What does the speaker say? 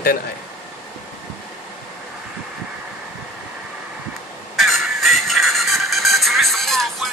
10 I.